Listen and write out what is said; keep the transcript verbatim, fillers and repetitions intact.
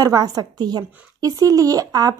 करवा सकती है। इसीलिए आप।